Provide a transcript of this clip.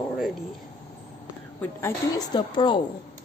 Already. But I think it's the Pro.